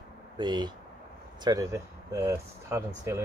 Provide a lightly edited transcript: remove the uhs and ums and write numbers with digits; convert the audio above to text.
The hardened steel.